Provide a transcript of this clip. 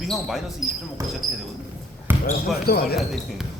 우리 형 마이너스 20점 먹고 시작해야 되거든. 30점 아니야? 해야 돼.